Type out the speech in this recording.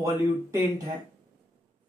Pollutant है।